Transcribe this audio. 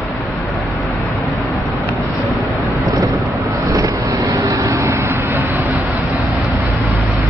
(no speech)